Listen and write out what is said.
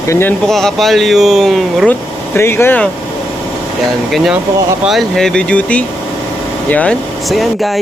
Ganyan po kakapal yung root trail ko na. Yan, ganyan po kakapal, heavy duty. Yan. So yan guys.